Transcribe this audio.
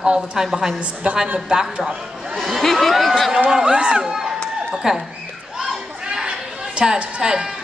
All the time behind the backdrop. Okay? 'Cause we don't want to lose you. Okay. Ted. Ted.